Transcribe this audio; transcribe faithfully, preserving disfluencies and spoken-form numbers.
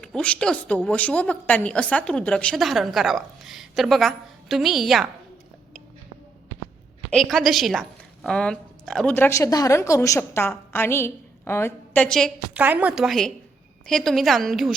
उत्कृष्ट असतो व शिवभक्तांनी असाच रुद्राक्ष धारण करावा. तर बघा, तुम्ही या एकादशीला रुद्राक्ष धारण करू शकता आणि त्याचे काय महत्त्व आहे हे तुम्ही जाणून घेऊ.